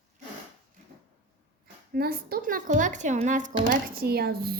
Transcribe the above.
Наступна колекція у нас колекція.